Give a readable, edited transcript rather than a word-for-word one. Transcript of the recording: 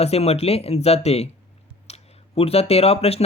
असे म्हटले जाते. पुढचा 13वा प्रश्न.